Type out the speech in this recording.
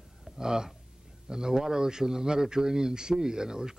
And the water was from the Mediterranean Sea, and it was